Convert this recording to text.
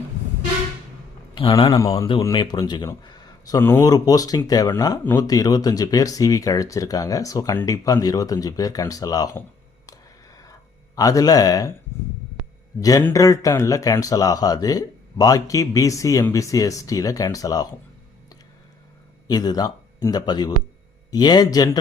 ஆனால் நம்ம வந்து உண்மையை புரிஞ்சுக்கணும். ஸோ 100 போஸ்டிங் தேவைன்னா 125 பேர் சிவிக்கு அழைச்சிருக்காங்க. ஸோ கண்டிப்பாக அந்த 25 பேர் கேன்சல் ஆகும். அதில் ஜென்ரல் டர்னில் கேன்சல் ஆகாது. பாக்கி பிசி, எம்பிசி, எஸ்டியில் கேன்சல் ஆகும். இதுதான் இந்த பதிவு. ஏன் ஜென்ரல்?